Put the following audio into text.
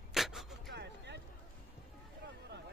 Запускаешь мяч и разворачиваешь.